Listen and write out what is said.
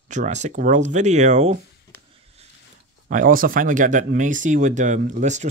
Jurassic World video. I also finally got that Macy with the Lystrosaur